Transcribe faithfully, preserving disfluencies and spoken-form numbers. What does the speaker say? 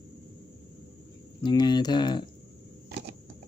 ยังไงถ้า